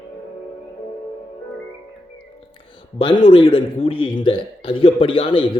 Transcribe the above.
வன்முறையுடன் கூடிய இந்த அதிகப்படியான.